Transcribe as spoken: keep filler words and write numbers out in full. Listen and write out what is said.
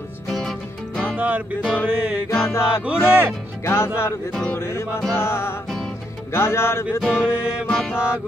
মাথার ভিতরে গাঁজা ঘুরে, গাজার ভেতরে মাথা, গাজার ভেতরে মাথা।